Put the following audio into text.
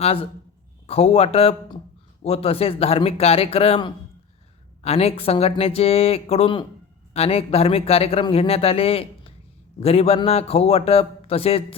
आज खाऊ वाटप व तसेच धार्मिक कार्यक्रम अनेक संघटनेचे कडून अनेक धार्मिक कार्यक्रम घेण्यात आले. गरिबांना खाऊ वाटप तसेच.